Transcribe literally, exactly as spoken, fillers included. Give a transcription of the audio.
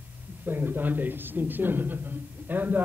thing that Dante sneaks in. And uh,